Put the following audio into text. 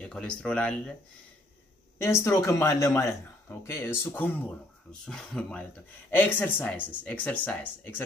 የኮሌስትሮል አለ፣ የስትሮክም አለ ማለት ነው። Okay፣ እሱ combo ነው እሱ ማለት ነው። Exercise.